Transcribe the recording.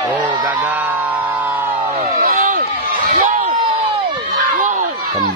Oh, gagal.